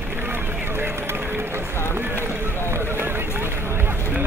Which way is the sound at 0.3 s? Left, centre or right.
Right.